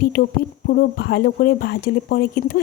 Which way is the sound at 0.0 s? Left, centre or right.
Left.